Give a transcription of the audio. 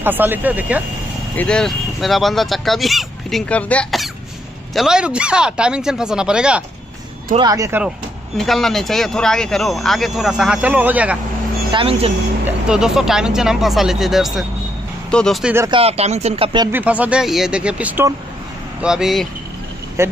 फंसा लेते हैं। देखिए इधर मेरा बंदा चक्का भी फिटिंग कर दिया। चलो रुक जा, टाइमिंग चेन फंसाना पड़ेगा, थोड़ा आगे करो, निकलना नहीं चाहिए, थोड़ा आगे करो, आगे थोड़ा सा, हाँ चलो हो जाएगा टाइमिंग चेन। तो दोस्तों टाइमिंग चेन हम फंसा लेते इधर से। तो दोस्तों इधर का टाइमिंग चेन का पेड भी फंसा दे, ये देखिए पिस्टन। तो अभी।